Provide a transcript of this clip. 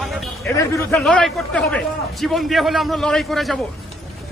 এদের বিরুদ্ধে লড়াই করতে হবে, জীবন দিয়ে হলে আমরা লড়াই করে যাব।